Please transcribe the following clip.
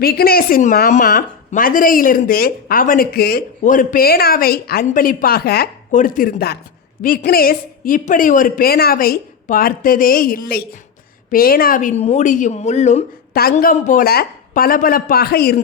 விக்னேஷின் மாமா மதுரையிலிருந்து அவனுக்கு ஒரு பேனாவை அன்பளிப்பாக கொடுத்திருந்தார். விக்னேஷ் இப்படி ஒரு பேனாவை பார்த்ததே இல்லை. பேனாவின் மூடியும் முள்ளும் தங்கம் போல பளபளப்பாக இருந்தது.